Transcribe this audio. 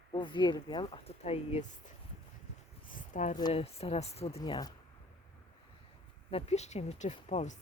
Uwielbiam, a tutaj jest stara studnia. Napiszcie mi, czy w Polsce.